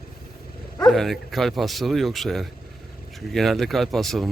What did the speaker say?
Yani kalp hastalığı yoksa eğer. Çünkü genelde kalp hastalığında